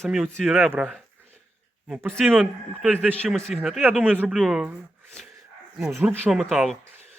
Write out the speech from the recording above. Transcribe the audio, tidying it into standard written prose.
Самі оці ребра. Ну, постійно хтось десь чимось ігне. То я думаю, зроблю, ну, з грубшого металу.